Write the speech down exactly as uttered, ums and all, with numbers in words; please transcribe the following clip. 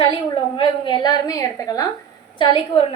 சளி உள்ளவங்க இவங்க எல்லாருமே எடுத்துக்கலாம். சளிக்கு ஒரு.